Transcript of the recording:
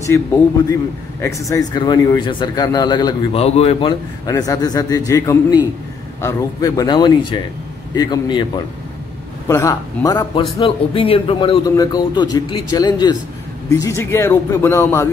પછી બહુ બધી એક્સરસાઇઝ કરવાની હોય છે સરકારના અલગ અલગ વિભાગોએ પણ, અને સાથે સાથે જે કંપની આ રોપવે બનાવવાની છે એ કંપનીએ પણ. પણ હા, મારા પર્સનલ ઓપિનિયન પ્રમાણે હું તમને કહું તો જેટલી ચેલેન્જીસ બીજી જગ્યાએ રોપવે બનાવવામાં આવી.